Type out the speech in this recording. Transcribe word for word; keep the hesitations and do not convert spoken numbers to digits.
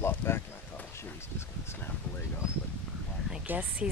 Flop back and I thought, oh shit, he's just gonna snap the leg off. But I guess he's.